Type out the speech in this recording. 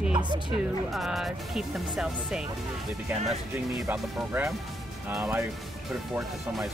To keep themselves safe. They began messaging me about the program. I put it forward to some of my